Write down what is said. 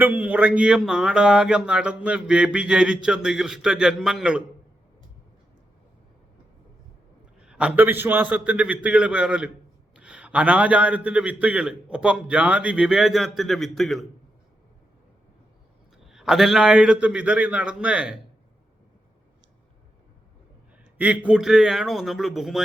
ഉറങ്ങിയും നാടാകെ നടന്ന് വ്യഭിചരിച്ച നികൃഷ്ട ജന്മങ്ങൾ, അന്ധവിശ്വാസത്തിന്റെ വിത്തുകൾ പേറൽ, അനാചാരത്തിന്റെ വിത്തുകൾ, ഒപ്പം ജാതി വിവേചനത്തിന്റെ വിത്തുകൾ, അതെല്ലായിടത്തും വിതറി നടന്ന് ഈ കൂട്ടരെയാണോ നമ്മൾ ബഹുമാനിക്കുന്നത്?